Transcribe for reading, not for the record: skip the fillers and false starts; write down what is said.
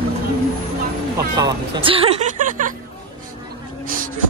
哦，烧啊，没事。